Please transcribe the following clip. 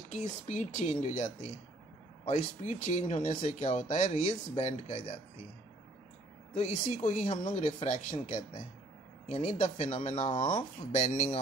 की speed change हो जाती है और स्पीड चेंज होने से क्या होता है, रेज बेंड कर जाती है। तो इसी को ही हम लोग रिफ्रैक्शन कहते हैं, यानी the phenomena of bending।